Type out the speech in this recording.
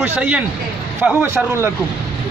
ஷையன் ஃபஹுவ ஷர்ருல் லக்கும்.